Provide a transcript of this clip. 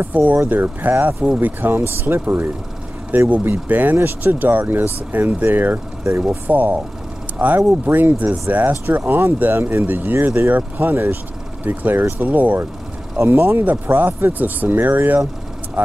Therefore, their path will become slippery. They will be banished to darkness, and there they will fall. I will bring disaster on them in the year they are punished, declares the Lord. Among the prophets of Samaria, I